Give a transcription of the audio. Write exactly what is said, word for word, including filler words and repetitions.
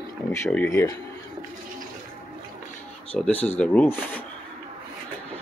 Let me show you here. So this is the roof.